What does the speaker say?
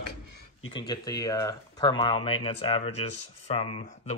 You can get the per mile maintenance averages from the